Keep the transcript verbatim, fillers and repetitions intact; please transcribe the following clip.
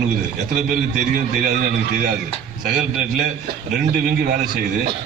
எத்தனை பேருக்கு தெரியும் தெரியாதுன்னு எனக்கு தெரியாது. செக்ரட்டரியேட்டில் ரெண்டு விங்கு வேலை செய்யுது.